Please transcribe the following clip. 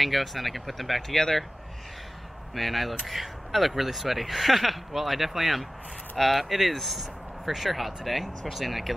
Mango, so then I can put them back together. Man, I look really sweaty. Well, I definitely am. It is for sure hot today, especially in that.